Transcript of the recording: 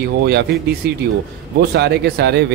हो या फिर DCT हो, वो सारे के सारे।